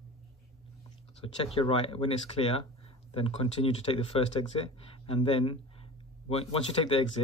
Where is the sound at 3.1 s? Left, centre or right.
Left.